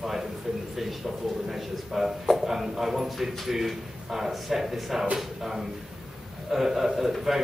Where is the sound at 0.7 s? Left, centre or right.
Centre.